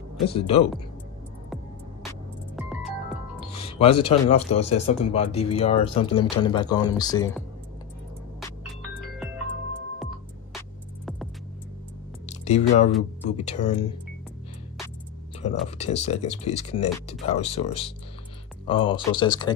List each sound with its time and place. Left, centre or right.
0.3 s speech: centre
2.5 s music: centre
3.5 s speech: centre
8.4 s music: centre
12.3 s speech: left
15.8 s speech: centre